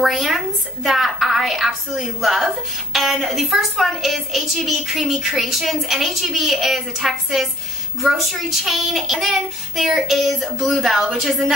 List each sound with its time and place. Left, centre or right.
0.0 s a woman's voice: centre